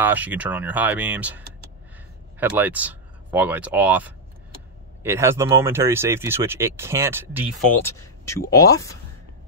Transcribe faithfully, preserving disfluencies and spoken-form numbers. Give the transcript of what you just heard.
You can turn on your high beams, headlights, fog lights off. It has the momentary safety switch. It can't default to off.